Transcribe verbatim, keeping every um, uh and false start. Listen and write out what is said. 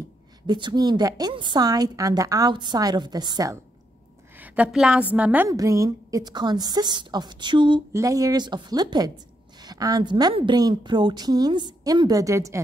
between the inside and the outside of the cell. The plasma membrane, it consists of two layers of lipid and membrane proteins embedded in.